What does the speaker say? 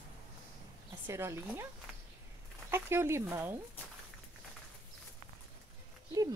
Acerolinha. Aqui o limão.